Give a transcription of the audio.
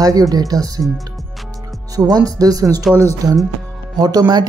Have your data synced. So once this install is done, automatically.